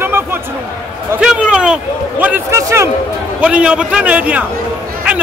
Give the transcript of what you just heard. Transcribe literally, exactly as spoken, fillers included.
Ma coach no team no no wɔde sika hyɛm, wɔde nyabotɛ na edi a.